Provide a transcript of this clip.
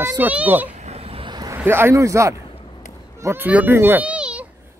I swear to God. Yeah, I know it's hard, but you're doing well.